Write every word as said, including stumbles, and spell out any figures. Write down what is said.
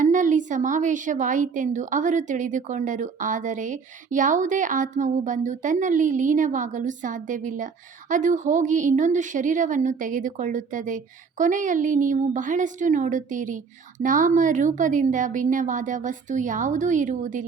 ತನ್ನಲ್ಲಿ ಸಮಾವೇಶವಾಯಿತೆಂದು ಅವರು ತಿಳಿದುಕೊಂಡರು. ಆದರೆ ಯಾವುದೇ ಆತ್ಮವು ಬಂದು ತನ್ನಲ್ಲಿ ಲೀನವಾಗಲು ಸಾಧ್ಯವಿಲ್ಲ. ಅದು ಹೋಗಿ ಇನ್ನೊಂದು ಶರೀರವನ್ನು ತೆಗೆದುಕೊಳ್ಳುತ್ತದೆ. ಕೊನೆಯಲ್ಲಿ ನೀವು ಬಹಳಷ್ಟು ನೋಡುತ್ತೀರಿ. ನಾಮ ರೂಪದಿಂದ ಭಿನ್ನವಾದ ವಸ್ತು ಯಾವುದೂ ಇರುವುದಿಲ್ಲ.